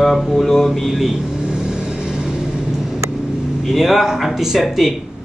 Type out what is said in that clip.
10 mili. Inilah antiseptik.